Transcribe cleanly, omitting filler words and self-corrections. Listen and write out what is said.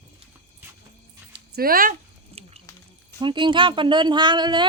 เสือ มากินข้าวกันเดินทางเร็